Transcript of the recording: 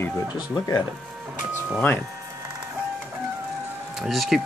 But just look at it. It's flying. I just keep